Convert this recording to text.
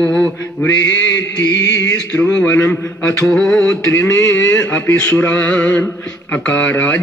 व्रेति स्त्रुवनम् अथो त्रिने अपि सुरान्। अकाराद्।